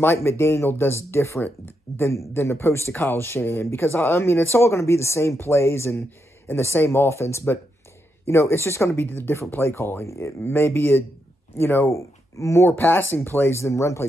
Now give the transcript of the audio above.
Mike McDaniel does different than opposed to Kyle Shanahan? Because, I mean, it's all going to be the same plays and the same offense, but, you know, it's just going to be the different play calling. It may be, you know, more passing plays than run plays.